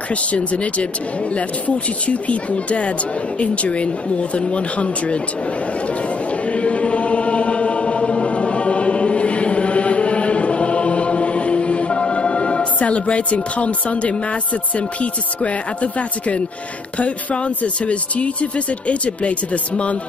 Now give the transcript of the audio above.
Christians in Egypt left 42 people dead, injuring more than 100. Celebrating Palm Sunday Mass at St. Peter's Square at the Vatican, Pope Francis, who is due to visit Egypt later this month,